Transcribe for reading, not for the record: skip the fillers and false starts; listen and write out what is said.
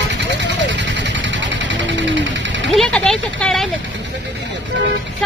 दिले का द्यायचे काय राहिले?